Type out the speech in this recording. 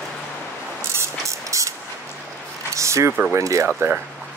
Super windy out there.